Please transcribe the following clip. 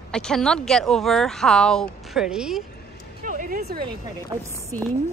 I cannot get over how pretty. No, it is really pretty. I've seen.